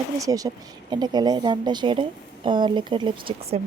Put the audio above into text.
അതിനുശേഷം എന്റെ കയ്യിൽ 2 shade liquid lipsticks ഉണ്ട്.